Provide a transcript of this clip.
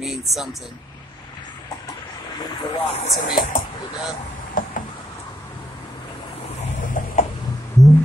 Means something. It means a lot to me, you know?